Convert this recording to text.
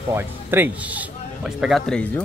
Pode. 3. Pode pegar 3, viu?